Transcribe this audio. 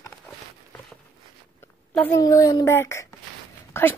Nothing really on the back. Crush.